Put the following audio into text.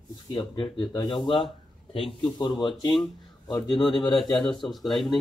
उसकी अपडेट देता जाऊंगा। Thank you for watching. और जिन्होंने मेरा चैनल सब्सक्राइब नहीं